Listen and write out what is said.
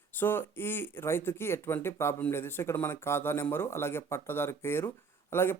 So ఈ రైతుకి ఎటువంటి ప్రాబ్లం లేదు. సో ఇక్కడ మన ఖాతా నెంబరు, అలాగే పట్టదారి పేరు, అలాగే.